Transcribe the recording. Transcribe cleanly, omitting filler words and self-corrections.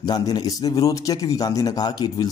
गांधी ने इसलिए विरोध किया क्योंकि गांधी ने कहा कि it will